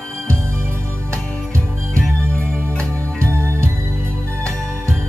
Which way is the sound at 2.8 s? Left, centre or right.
Right.